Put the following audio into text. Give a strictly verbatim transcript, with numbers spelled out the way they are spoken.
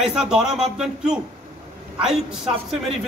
ऐसा दोहरा मापदंड क्यों? आयुक्त साहब से मेरी।